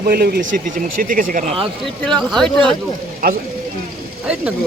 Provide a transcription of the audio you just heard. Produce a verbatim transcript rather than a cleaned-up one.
बैल विकले शेतीचे, मग शेती कशी करणार? शेतीला आहेत ना. अजून? आहेत ना.